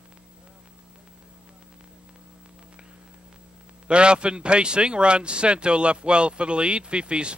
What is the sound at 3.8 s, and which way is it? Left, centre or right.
A man's voice, right.